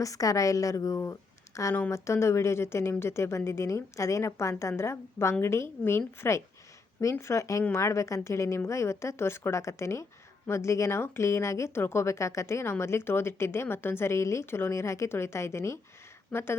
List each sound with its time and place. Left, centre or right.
0.0 s a woman's voice: left